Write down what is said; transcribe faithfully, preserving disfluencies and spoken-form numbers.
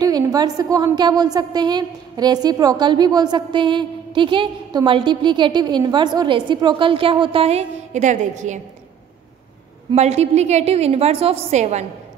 Inverse को हम क्या बोल सकते हैं, रेसिप्रोकल भी बोल सकते हैं, ठीक है। तो मल्टीप्लिकेटिव इनवर्स और रेसिप्रोकल क्या होता है, इधर देखिए, multiplicative inverse of seven.